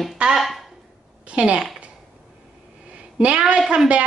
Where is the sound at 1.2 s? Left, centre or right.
Right.